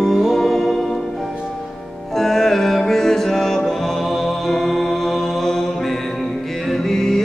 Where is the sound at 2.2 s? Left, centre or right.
Centre.